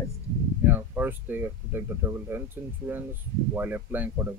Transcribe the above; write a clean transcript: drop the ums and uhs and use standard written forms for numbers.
Yeah, first they have to take the travel health insurance while applying for the